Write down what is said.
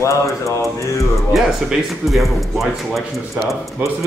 Well, or is it all new or what? Yeah, so basically we have a wide selection of stuff. Most of